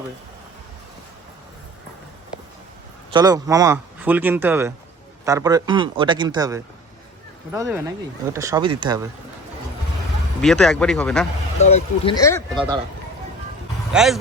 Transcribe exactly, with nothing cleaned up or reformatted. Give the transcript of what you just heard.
চলো মামা, ফুল কিনতে হবে, তারপরে উম, ওটা কিনতে হবে। ওটাও দেবে নাকি? ওটা সবই দিতে হবে, বিয়ে তো একবারই হবে না। দাঁড়া একটু উঠে নি। এ দাঁড়া দাঁড়া। গাইস।